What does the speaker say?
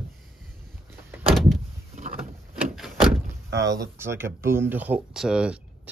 Looks like a boom to